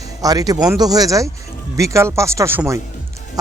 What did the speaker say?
আর এটি বন্ধ হয়ে যায় বিকাল 5টার সময়।